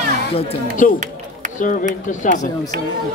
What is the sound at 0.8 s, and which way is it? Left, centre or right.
Speech, left.